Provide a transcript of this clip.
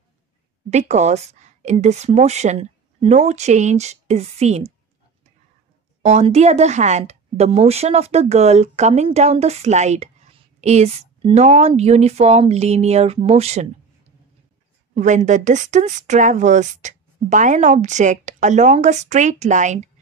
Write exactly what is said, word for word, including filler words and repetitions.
because in this motion no change is seen. On the other hand, the motion of the girl coming down the slide is non-uniform linear motion. When the distance traversed by an object along a straight line